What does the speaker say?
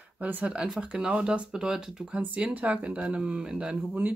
Weil es halt einfach genau das bedeutet, du kannst jeden Tag in deinen Hobonichi